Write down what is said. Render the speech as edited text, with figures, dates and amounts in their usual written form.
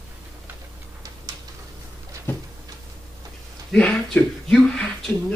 You have to. You have to